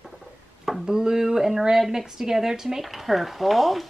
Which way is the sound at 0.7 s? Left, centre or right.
Centre.